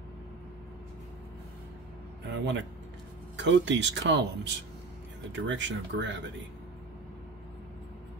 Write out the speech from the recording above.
Now I want to coat these columns in the direction of gravity.